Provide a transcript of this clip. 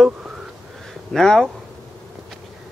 Now.